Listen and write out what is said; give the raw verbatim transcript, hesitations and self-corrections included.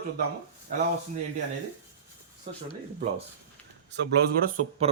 చూద్దాము ఎలా వస్తుంది ఏంటి అనేది. సో చూడండి, ఇది blouse. So blouse కూడా సూపర్.